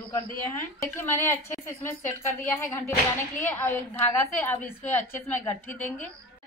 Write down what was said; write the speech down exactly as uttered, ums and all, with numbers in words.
कर दिए हैं। देखिए मैंने अच्छे से इसमें सेट कर दिया है घंटी बजाने के लिए। और एक धागा से अब इसको अच्छे से मैं गट्ठी देंगे।